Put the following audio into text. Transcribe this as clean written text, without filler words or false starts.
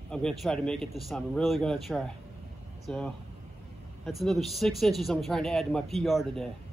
I'm gonna try to make it this time. I'm really gonna try. So that's another 6 inches I'm trying to add to my PR today.